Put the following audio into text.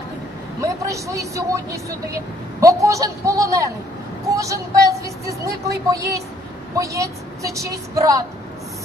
Ми прийшли сьогодні сюди, бо кожен полонений, кожен безвісті зниклий боєць – це чийсь брат.